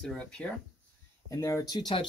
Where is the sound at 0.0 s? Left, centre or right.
Centre.